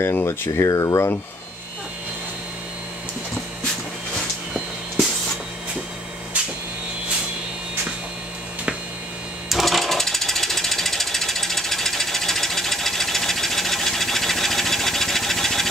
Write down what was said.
In, let you hear her run.